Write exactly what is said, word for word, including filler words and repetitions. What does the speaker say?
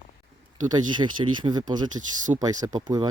Tutaj dzisiaj chcieliśmy wypożyczyć supa i se popływać.